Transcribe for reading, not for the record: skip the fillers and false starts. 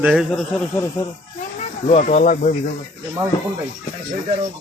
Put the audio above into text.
দেখে সরো সরো সরো সরো, লোয়া টোয়া লাগবে ভিতরে। মাল কোনটাই?